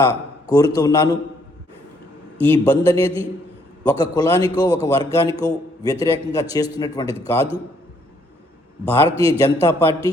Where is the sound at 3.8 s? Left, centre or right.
Centre.